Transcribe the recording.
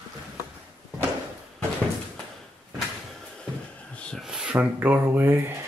There's a front doorway.